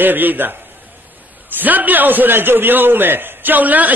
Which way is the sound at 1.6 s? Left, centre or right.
Right.